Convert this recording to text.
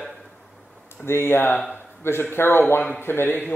The Bishop Carroll wanted committee. He